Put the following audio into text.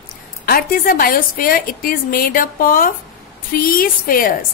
Earth is a biosphere. It is made up of three spheres.